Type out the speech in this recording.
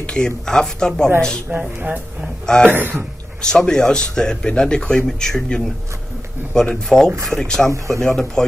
Came afterwards. Right. And some of us that had been in the Claimants Union were involved, for example, in the unemployment.